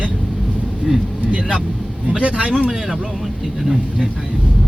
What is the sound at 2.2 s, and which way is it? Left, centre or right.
Speech, right.